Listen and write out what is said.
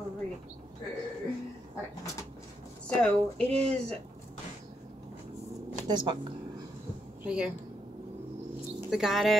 Reading. Okay. So it is this book right here. The Goddess.